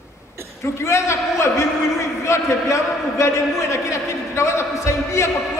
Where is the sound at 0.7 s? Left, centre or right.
Left.